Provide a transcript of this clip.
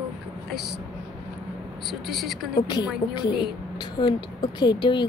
So this is gonna be my new name. Turned. Okay, there you